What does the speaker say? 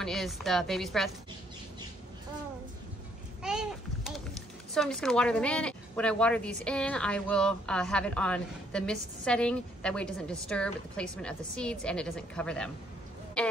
One is the baby's breath. So I'm just gonna water them in. When I water these in, I will have it on the mist setting. That way it doesn't disturb the placement of the seeds and it doesn't cover them.